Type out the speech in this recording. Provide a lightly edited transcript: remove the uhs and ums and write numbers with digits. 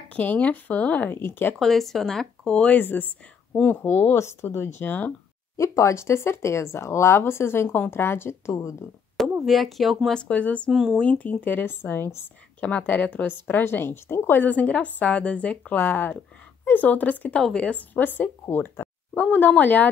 Quem é fã e quer colecionar coisas com o rosto do Jan, e pode ter certeza, lá vocês vão encontrar de tudo. Vamos ver aqui algumas coisas muito interessantes que a matéria trouxe pra gente. Tem coisas engraçadas, é claro, mas outras que talvez você curta. Vamos dar uma olhada.